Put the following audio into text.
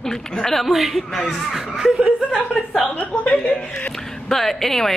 And I'm like, nice. Isn't that what it sounded like? Yeah. But anyway.